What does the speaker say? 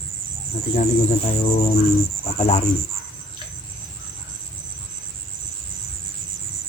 Natin kung saan tayo papalarin.